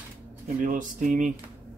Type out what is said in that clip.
It's gonna be a little steamy.